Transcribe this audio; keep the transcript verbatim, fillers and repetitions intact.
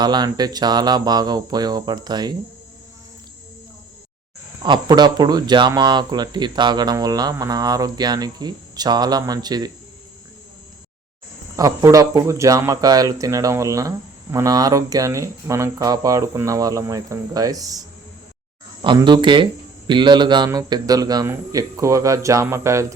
చాలా అంటే చాలా బాగా ఉపయోగపడతాయి. అప్పుడప్పుడు జామ ఆకుల టీ తాగడం వల్ల మన ఆరోగ్యానికి చాలా మంచిది. అప్పుడప్పుడు జామకాయలు తినడం వలన మన ఆరోగ్యాన్ని మనం కాపాడుకున్న వాళ్ళం అవుతాం గాయ్స్. అందుకే పిల్లలు గాను పెద్దలు గాను ఎక్కువగా జామకాయలు.